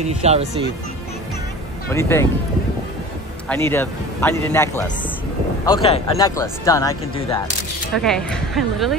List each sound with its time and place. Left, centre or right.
0.2 s speech: right
1.9 s speech: centre
3.4 s speech: centre